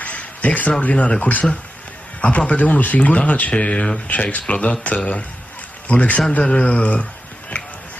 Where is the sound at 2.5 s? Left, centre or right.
Left.